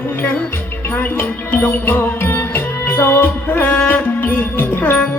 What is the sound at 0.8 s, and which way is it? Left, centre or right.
Music, left.